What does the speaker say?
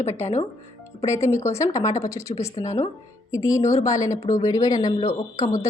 పెట్టాను. ఇప్పుడైతే మీకోసం టమాటా పచ్చడి చూపిస్తున్నాను. ఇది నోరు బాగాలేనప్పుడు వేడివేడి అన్నంలో ఒక్క ముద్ద.